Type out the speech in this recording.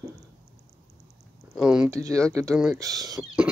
DJ Akademiks.